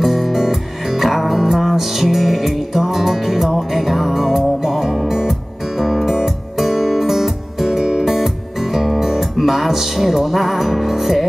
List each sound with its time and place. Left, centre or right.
0.0 s music: centre
7.8 s music: right
8.7 s music: centre